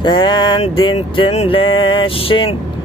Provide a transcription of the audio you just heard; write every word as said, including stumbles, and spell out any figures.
Tandint n Lacin.